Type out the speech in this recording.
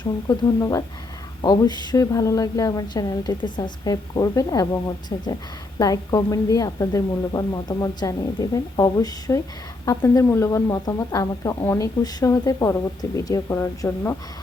অসংখ্য ধন্যবাদ। অবশ্যই ভালো লাগলে আমার চ্যানেলটিতে সাবস্ক্রাইব করবেন এবং হচ্ছে যে লাইক কমেন্ট দিয়ে আপনাদের মূল্যবান মতামত জানিয়ে দেবেন। অবশ্যই আপনাদের মূল্যবান মতামত আমাকে অনেক উৎসাহ দেয় পরবর্তী ভিডিও করার জন্য।